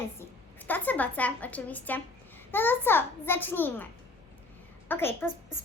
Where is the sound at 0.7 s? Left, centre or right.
Centre.